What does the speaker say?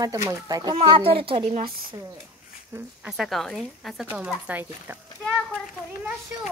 トもいっぱいこれも後で取ります。うん、朝顔ね。朝顔も咲いてきた。じゃあこれ取りましょう。